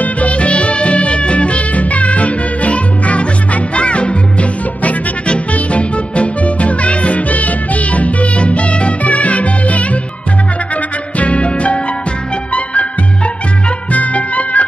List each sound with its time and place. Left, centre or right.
0.0 s music: left
11.1 s music: left